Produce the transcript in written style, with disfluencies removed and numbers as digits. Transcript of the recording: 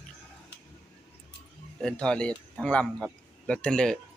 เดินท่อเลสทั้งลำครับ รถเทรลเลอร์